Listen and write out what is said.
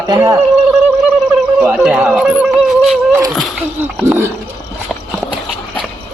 Tua te ha.